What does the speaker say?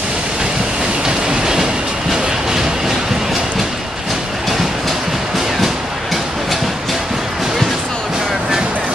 Yeah. Where's your solar power backpack?